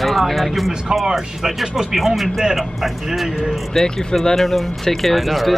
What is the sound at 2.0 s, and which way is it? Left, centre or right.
Speech, centre.